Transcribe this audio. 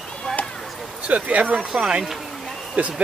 So if you're ever inclined, there's a